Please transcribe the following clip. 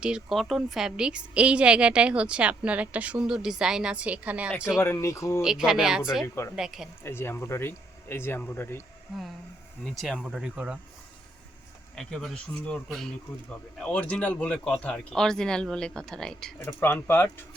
Cotton fabrics, এই জায়গাটায় হচ্ছে আপনার একটা সুন্দর ডিজাইন আছে, এখানে আছে, একেবারে নিখুঁত এখানে আছে, করা। দেখেন। এই যে এমব্রয়ডারি, এই যে এমব্রয়ডারি, নিচে এমব্রয়ডারি করা, একেবারে সুন্দর করে নিখুঁত ভাবে, অরিজিনাল বলে কথা আর কি। অরিজিনাল বলে কথা, রাইট। এটা ফ্রন্ট পার্ট।